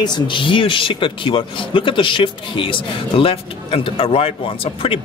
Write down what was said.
And huge chiclet keyboard. Look at the shift keys. The left and the right ones are pretty